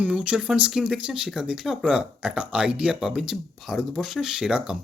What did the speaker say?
Mutual fund scheme দেখছেন, সেখানে দেখলে আপনারা একটা আইডিয়া পাবেন যে ভারতবর্ষের সেরা।